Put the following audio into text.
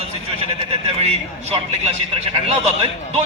Situation येते, त्यावेळी short लेगला क्षेत्ररक्षक आणला जातोय. दोन.